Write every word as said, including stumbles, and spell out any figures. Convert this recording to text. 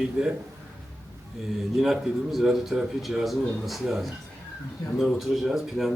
De e, LINAC dediğimiz radyoterapi cihazının olması lazım. Bunlar oturacağız, plan.